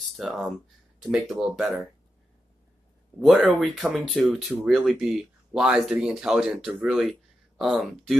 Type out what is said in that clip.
To make the world better? What are we coming to really be wise, to be intelligent, to really do